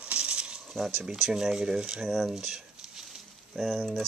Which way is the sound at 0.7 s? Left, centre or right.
Centre.